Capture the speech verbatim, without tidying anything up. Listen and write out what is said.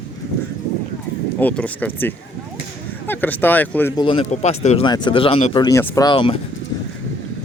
О, Трускавці. А Кришталь колись було не попасти, ви ж знаєте, це державне управління справами.